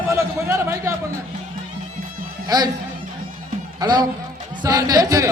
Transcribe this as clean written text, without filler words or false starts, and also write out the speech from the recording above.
கொஞ்ச நேரம் mic of பண்ணுங்க. ஏய், ஹலோ. சார். சரி.